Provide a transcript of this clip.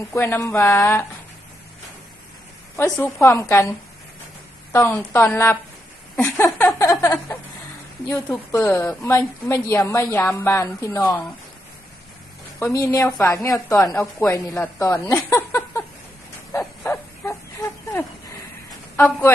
กล้วยน้ำว้า โอ้ย สุกพร้อมกัน ต้องต้อนรับยูทูบเบอร์มาเยี่ยมมายามบ้านพี่น้อง บ่มีแนวฝากแนวต้อน เอากล้วยนี่ล่ะต้อน เอากล้วย